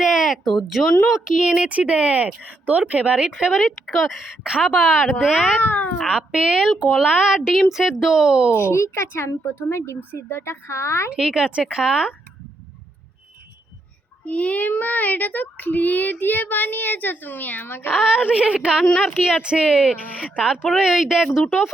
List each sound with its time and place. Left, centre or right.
0.0 s a sound: centre
1.2 s speech: centre
3.0 s speech: centre
3.6 s speech: centre
5.5 s a child's voice: left
6.1 s speech: centre
8.5 s a woman's voice: left
11.2 s speech: centre
14.3 s a child's voice: centre
17.9 s speech: centre
18.9 s speech: centre